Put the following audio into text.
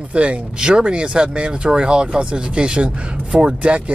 Thing. Germany has had mandatory Holocaust education for decades.